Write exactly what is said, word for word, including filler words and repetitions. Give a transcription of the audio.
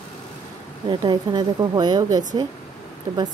এটা এখানে দেখো হয়েও গেছে। তো বাস।